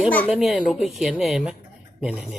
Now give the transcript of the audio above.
ยหมดแล้วเนี่ยหนูไปเขียนเนี่ยเห็นไหมเนี่ยเนี่ย